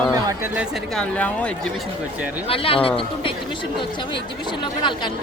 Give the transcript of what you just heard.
మేము అటు వెళ్ళేసరికి వాళ్ళు ఎగ్జిబిషన్కి వచ్చారు. మళ్ళీ వాళ్ళు ఎత్తుకుంటే ఎగ్జిబిషన్కి వచ్చాము. ఎగ్జిబిషన్ లో కూడా వాళ్ళు.